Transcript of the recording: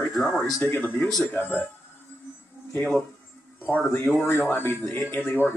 Great drummer. He's digging the music, I bet. Caleb, part of the Oriole, I mean, in the